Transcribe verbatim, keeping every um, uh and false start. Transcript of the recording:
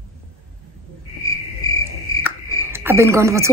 I've been gone for two.